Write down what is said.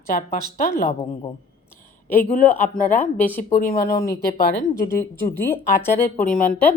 4-5টা লবঙ্গ। এইগুলো আপনারা বেশি পরিমাণেও নিতে পারেন যদি আচারের পরিমাণটা।